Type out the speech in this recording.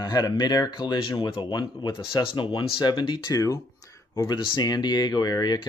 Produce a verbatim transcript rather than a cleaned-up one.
I had a midair collision with a one with a Cessna one seventy-two over the San Diego area.